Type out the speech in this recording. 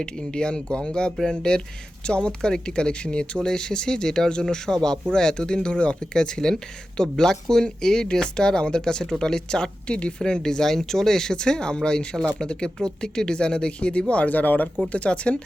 Indian Ganga ব্র্যান্ডের চমৎকার একটি কালেকশন নিয়ে চলে এসেছি, যেটার জন্য সব আপুরা এতদিন ধরে অপেক্ষায় ছিলেন। তো ব্ল্যাক কুইন এই ড্রেসটার আমাদের কাছে টোটালি 4টি ডিফারেন্ট ডিজাইন চলে এসেছে। আমরা ইনশাল্লাহ আপনাদেরকে প্রত্যেকটি ডিজাইনে দেখিয়ে দিব। আর যারা অর্ডার করতে চাচ্ছেন,